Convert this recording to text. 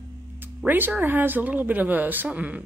Razer has a little bit of a something.